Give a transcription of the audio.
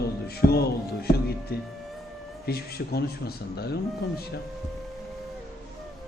Oldu, şu oldu, şu gitti. Hiçbir şey konuşmasan dahi onu konuş ya.